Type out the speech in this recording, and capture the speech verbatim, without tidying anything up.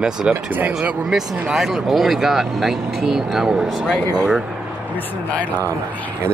Mess it up too much. Tangle it up. We're missing an idler. Only got nineteen hours on the Right here. motor. Missing an idler. Um, and